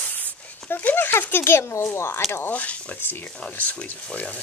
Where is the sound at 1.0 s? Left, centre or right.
Left.